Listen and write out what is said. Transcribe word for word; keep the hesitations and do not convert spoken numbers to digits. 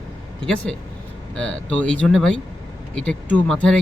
ঠিক আছে? তো এই জন্যে ভাই এটা একটু মাথায়।